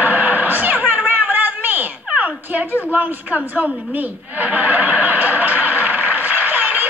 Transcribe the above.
She'll run around with other men. I don't care, just as long as she comes home to me. She can't even